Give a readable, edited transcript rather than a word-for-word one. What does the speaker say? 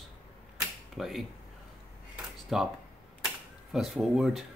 Play, stop, fast forward.